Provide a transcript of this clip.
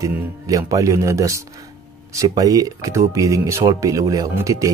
Tin lengpa Leonidas sipai kithopi ding isolpeh lou le hung ti tei.